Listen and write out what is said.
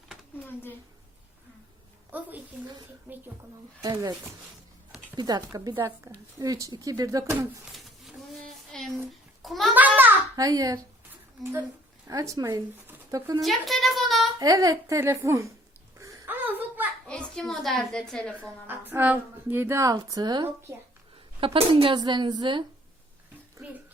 Hadi. Of, içinden çekmek yok ama. Evet. Bir dakika, bir dakika. 3, 2, 1 dokunun. Bu ne? Kumanda. Hayır. Açmayın. Dokunun. Cep telefonu. Evet, telefon. Ama Ufuk var. Eski modelde telefon ama. Al. 7, 6. Nokia. Kapatın gözlerinizi. Bir.